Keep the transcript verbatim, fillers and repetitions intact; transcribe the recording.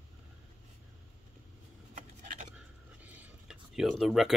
You have the record.